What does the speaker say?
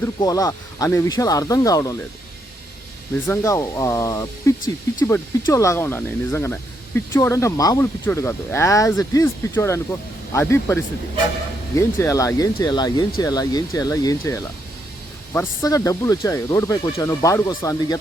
ఎదుర్కోవాలా అనే విషయాలు అర్థం కావడం లేదు. నిజంగా పిచ్చి పిచ్చి బట్టి పిచ్చోలాగా ఉన్నాను నేను నిజంగానే. పిచ్చోడు అంటే మామూలు పిచ్చోడు కాదు, as it is పిచ్చోడు అనుకో. అది పరిస్థితి. ఏం చేయాలా, ఏం చేయాలా, ఏం చేయాలా, ఏం చేయాలా, ఏం చేయాలా? వరుసగా డబ్బులు వచ్చాయి, రోడ్డు పైకి వచ్చాను, బాడుకు వస్తుంది.